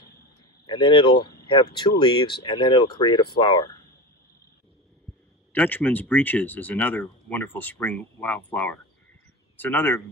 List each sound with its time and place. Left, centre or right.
0.7 s speech: left
5.5 s speech: centre